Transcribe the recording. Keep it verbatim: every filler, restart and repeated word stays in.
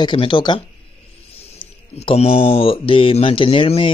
Que me toca, como de mantenerme.